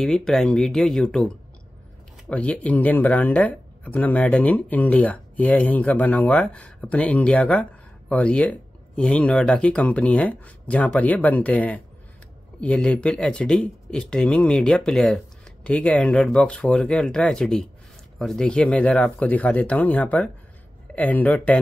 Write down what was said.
TV, prime video, YouTube. और ये Indian brand है अपना, मेड इन इंडिया, ये यहीं का बना हुआ है अपने इंडिया का। और ये यहीं नोएडा की कंपनी है जहाँ पर ये बनते हैं। ये लिपिल HD streaming media player, ठीक है, Android box 4K ultra HD। और देखिए मैं इधर आपको दिखा देता हूँ, यहाँ पर एंड्रॉयड 10।